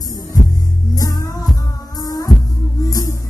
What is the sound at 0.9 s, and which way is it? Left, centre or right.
Music, left.